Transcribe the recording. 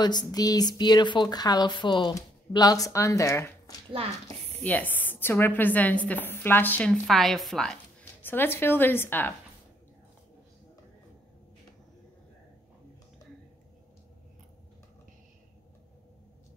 Put these beautiful colorful blocks on there. Blocks. Yes, to represent the flashing firefly. So let's fill this up.